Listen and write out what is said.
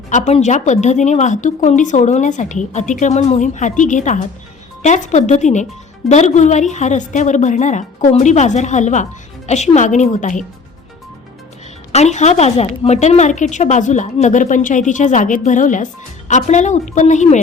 आपण ज्या पद्धतीने वाहतूक कोंडी सोडवण्यासाठी अतिक्रमण मोहीम हाती घेत आहात, त्याच पद्धतीने दर गुरुवारी हा रस्त्यावर भरणारा कोंबडी बाजार हलवा अशी मागणी होत आहे आणि हा बाजार मटण मार्केटच्या बाजूला नगरपंचायतीच्या जागेत भरवल्यास आपणाला उत्पन्नही मिळेल.